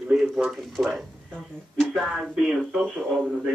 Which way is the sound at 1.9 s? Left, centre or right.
Centre.